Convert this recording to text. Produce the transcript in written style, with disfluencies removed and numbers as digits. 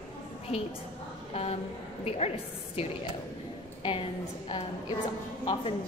paint the artist's studio. And it was often